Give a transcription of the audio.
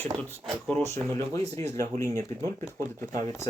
Тут хороший нульовий зріз для гоління під нуль підходить. Тут навіть це.